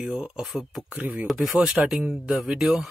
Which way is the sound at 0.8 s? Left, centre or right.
Right.